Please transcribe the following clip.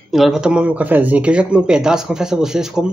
Agora eu vou tomar meu cafezinho aqui. Eu já comi um pedaço, confesso a vocês, ficou